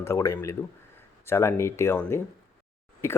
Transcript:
కూడా ఏం లేదు, చాలా నీట్గా ఉంది. ఇక.